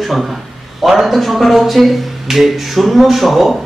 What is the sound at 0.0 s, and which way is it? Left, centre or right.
A man's voice, centre.